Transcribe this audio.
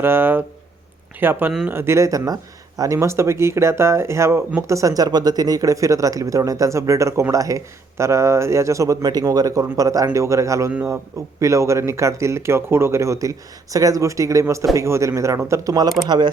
तर हे आपण दिलं आहे त्यांना आणि मस्तपैकी इकडे आता ह्या मुक्त संचार पद्धतीने इकडे फिरत राहतील मित्रांनो. त्यांचा ब्रीडर कोंबडा आहे, तर याच्यासोबत मेटिंग वगैरे करून परत अंडी वगैरे घालून पिलं वगैरे निकाढतील किंवा खूड वगैरे होतील. सगळ्याच गोष्टी इकडे मस्तपैकी होतील मित्रांनो. तर तुम्हाला पण हवे.